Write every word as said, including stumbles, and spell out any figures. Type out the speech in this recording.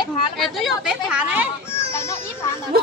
Ê, tôi vô bếp thả đấy.